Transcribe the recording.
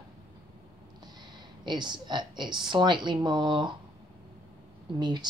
It's slightly more muted.